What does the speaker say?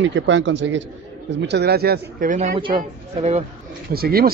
Y que puedan conseguir. Pues muchas gracias, que vendan mucho. Hasta luego. Pues seguimos.